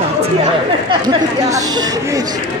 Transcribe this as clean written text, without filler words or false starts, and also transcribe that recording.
Look at this shit.